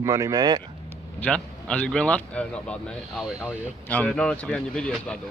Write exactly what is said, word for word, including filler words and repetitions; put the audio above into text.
Money, mate. Jan, how's it going, lad? Uh, not bad, mate. How are, how are you? Um, it's an honour to be on your videos, by the way.